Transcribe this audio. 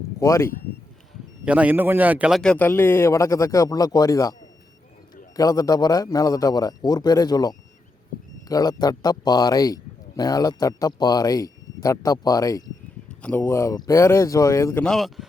Quarry. ஏன்னா இன்னும் கொஞ்சம் கிழக்க தள்ளி வடக்கு தக்க ஃபுல்லாக குவாரி தான். கிழத்தட்டப்பாறை, மேலே தட்டப்பாறை, ஊர் பேரே சொல்லும். கிழத்தட்டப்பாறை, மேலே தட்டப்பாறை, தட்டப்பாறை. அந்த பேரே எதுக்குன்னா.